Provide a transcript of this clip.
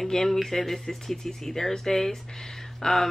Again, we say this is TTC Thursdays.